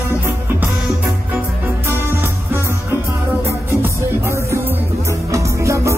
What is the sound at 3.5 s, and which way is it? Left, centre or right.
Music, right.